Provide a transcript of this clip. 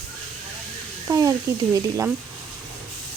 তাই আর কি ধুয়ে দিলাম।